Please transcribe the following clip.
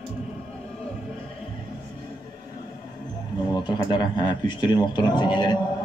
Уолаттар хадара күүстэрин, уохторун, сэниэлэрин.